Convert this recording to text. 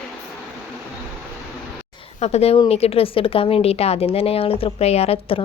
അപ്പോൾ ഇത് ഉണ്ണിക്ക് ഡ്രസ്സ് എടുക്കാൻ വേണ്ടിയിട്ട് ആദ്യം തന്നെ ഞങ്ങൾ തൃപ്രയാർ എത്തണം.